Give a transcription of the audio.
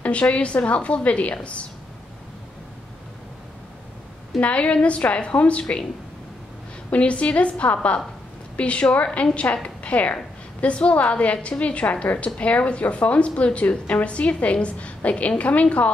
And show you some helpful videos. Now you're in the Striiv home screen. When you see this pop up, be sure and check Pair. This will allow the activity tracker to pair with your phone's Bluetooth and receive things like incoming calls.